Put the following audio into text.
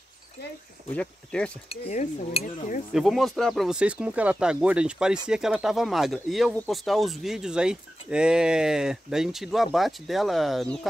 Terça. Hoje é terça? Terça, hoje é terça. Eu vou mostrar pra vocês como que ela tá gorda, gente. Parecia que ela tava magra. E eu vou postar os vídeos aí da gente do abate dela no canal.